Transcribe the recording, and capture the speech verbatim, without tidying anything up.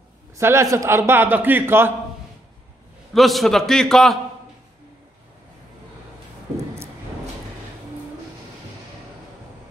ثلاثة أرباع دقيقة، نصف دقيقة.